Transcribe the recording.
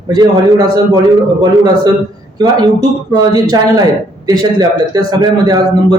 म्हणजे हॉलिवूड असेल, बॉलिवूड असेल किंवा यूट्यूब जे चॅनल आहेत देशातले आपल्या, त्या सगळ्यामध्ये आज नंबर.